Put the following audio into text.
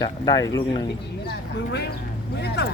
จะได้อีกลูกหนึ่ง มึงไม่